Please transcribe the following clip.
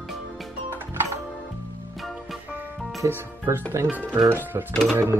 Okay, so first things first, let's go ahead and